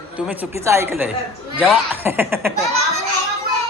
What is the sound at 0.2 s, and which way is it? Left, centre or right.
A woman's voice, centre.